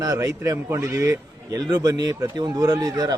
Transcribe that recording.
ರೈತರೇ ಹಮ್ಮಿಕೊಂಡಿದೀವಿ. ಎಲ್ಲರೂ ಬನ್ನಿ, ಪ್ರತಿಯೊಂದು ಊರಲ್ಲೂ ಇದ್ದಾರೆ.